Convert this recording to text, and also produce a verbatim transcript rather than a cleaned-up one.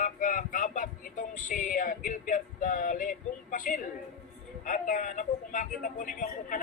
Kabat itong si uh, Gilbert uh, Lebong Pasil. At uh, naku, kung makita po ninyo ang mukha.